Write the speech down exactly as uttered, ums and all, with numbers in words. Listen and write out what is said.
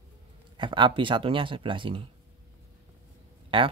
F A B satunya sebelah sini. F.